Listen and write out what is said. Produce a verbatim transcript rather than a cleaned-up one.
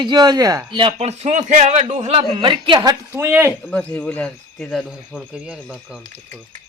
ગયો લ્યા. લે પણ શું છે હવે ડોહલા મરકે હટ તું એ. બસ એ ઓલા તેજા ડોહાને ફોન કરી યાર, મારે કામ છે થોડું.